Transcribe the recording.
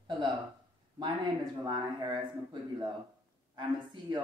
Hello, my name is Relana Harris-Mkwigilo. I'm the CEO